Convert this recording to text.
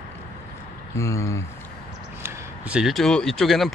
글쎄 이쪽에는.